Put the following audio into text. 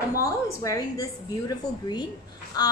The model is wearing this beautiful green.